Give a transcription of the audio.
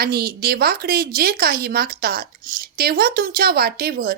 आणि देवाकडे जे काही मागतात तेव्हा तुमच्या वाटेवर.